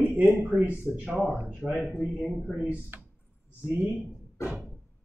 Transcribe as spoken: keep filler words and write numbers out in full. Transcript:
Increase the charge, right? If we increase Z,